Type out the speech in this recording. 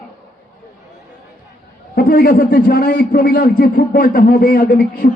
আপনাদের কাছে জানাই, প্রমিলার যে ফুটবলটা হবে আগামী।